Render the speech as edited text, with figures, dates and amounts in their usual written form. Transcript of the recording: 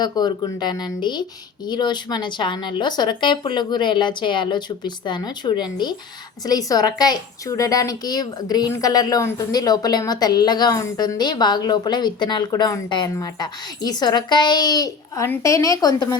కోరుకుంటానండి. ఈరోజు మన ఛానల్లో సొరకాయ పుల్లగూర ఎలా చేయాలో చూపిస్తాను చూడండి. అసలు ఈ సొరకాయ చూడడానికి గ్రీన్ కలర్లో ఉంటుంది, లోపలేమో తెల్లగా ఉంటుంది, బాగా లోపల విత్తనాలు కూడా ఉంటాయన్నమాట. ఈ సొరకాయ అంటేనే కొంతమంది.